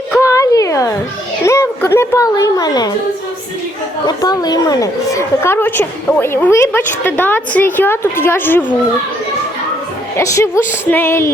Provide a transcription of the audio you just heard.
Калія! Не пали мене. Не пали мене. Короче, ой, вибачте, да, це я тут, я живу. Я живу з Неллі.